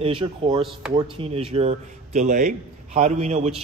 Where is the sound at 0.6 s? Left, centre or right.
Centre.